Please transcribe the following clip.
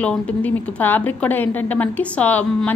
ఉంటుంది. మీకు ఫ్యాబ్రిక్ కూడా ఏంటంటే మనకి.